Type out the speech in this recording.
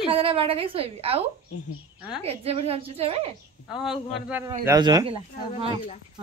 ଖାଇଦେଲା ବାଡ଼ା ଦେଇକି ଶୋଇବି। ଆଉ କେଜେ ବଢି ଚାଲୁଛୁ ଆମେ। ହଉ, ଘର ଦ୍ୱାର। ଯାଉଛୁ। ହଁ।